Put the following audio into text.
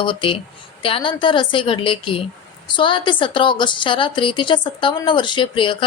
होते. त्यानंतर असे घडले की 16 ते 17 ऑगस्टच्या रात्री तिच्या 57 वर्षीय प्रियकर.